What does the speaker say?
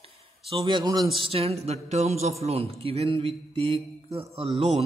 So we are going to understand the terms of loan. When we take a loan.